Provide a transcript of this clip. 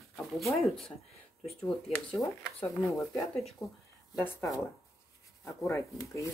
обуваются. То есть вот я взяла, согнула пяточку, достала аккуратненько из